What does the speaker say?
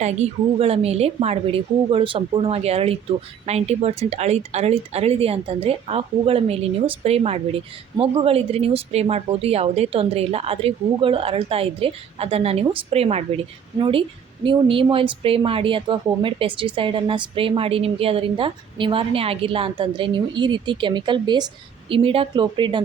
ಆಗಿ ಹೂಗಳ ಮೇಲೆ ಮಾಡಬೇಡಿ. ಹೂಗಳು ಸಂಪೂರ್ಣವಾಗಿ ಅರಳಿತ್ತು, 90% ಅರಳಿದೆ ಅಂತಂದರೆ ಆ ಹೂಗಳ ಮೇಲೆ ನೀವು ಸ್ಪ್ರೇ ಮಾಡಬೇಡಿ. ಮೊಗ್ಗುಗಳಿದ್ದರೆ ನೀವು ಸ್ಪ್ರೇ ಮಾಡ್ಬೋದು, ಯಾವುದೇ ತೊಂದರೆ ಇಲ್ಲ. ಆದರೆ ಹೂಗಳು ಅರಳ್ತಾ ಇದ್ದರೆ ಅದನ್ನು ನೀವು ಸ್ಪ್ರೇ ಮಾಡಬೇಡಿ. ನೋಡಿ, ನೀವು ನೀಮ್ ಆಯಿಲ್ ಸ್ಪ್ರೇ ಮಾಡಿ ಅಥವಾ ಹೋಮ್ಮೇಡ್ ಪೆಸ್ಟಿಸೈಡನ್ನು ಸ್ಪ್ರೇ ಮಾಡಿ ನಿಮಗೆ ಅದರಿಂದ ನಿವಾರಣೆ ಆಗಿಲ್ಲ ಅಂತಂದರೆ ನೀವು ಈ ರೀತಿ chemical base imidacloprid.